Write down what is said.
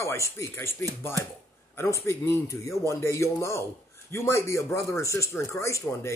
I speak. I speak Bible. I don't speak mean to you. One day you'll know. You might be a brother or sister in Christ one day.